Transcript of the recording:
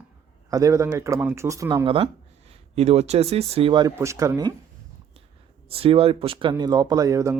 అదేవిధంగా ఇక్కడ మనం చూస్తున్నాం కదా, ఇది వచ్చేసి శ్రీవారి పుష్కరిణి. శ్రీవారి పుష్కరిణి లోపల ఏ విధంగా.